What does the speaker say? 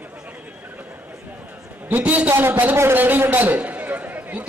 ద్వితీయ స్థానం 13 రెడీగా ఉండాలి.